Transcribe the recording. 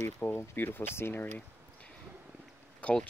People, beautiful scenery, culture.